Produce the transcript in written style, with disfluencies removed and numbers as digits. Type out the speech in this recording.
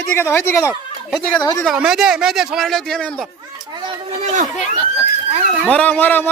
এদিকে দাও, এদিকে দাও, এদিকে দাও, এদিকে দাও, মেয়েদে মেয়েদে সবাই লোক দিয়ে মেহেন্দ। মরা মরা।